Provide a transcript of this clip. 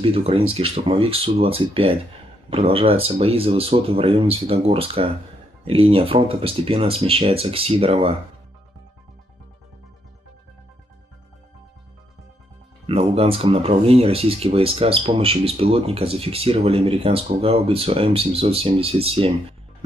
Сбит украинский штурмовик Су-25. Продолжаются бои за высоты в районе Святогорска. Линия фронта постепенно смещается к Сидорово. На Луганском направлении российские войска с помощью беспилотника зафиксировали американскую гаубицу М777.